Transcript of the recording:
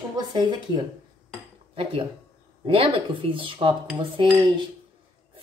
Com vocês aqui, ó. Aqui, ó. Lembra que eu fiz esse copo com vocês?